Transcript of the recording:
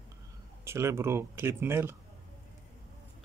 Celebru clip nail.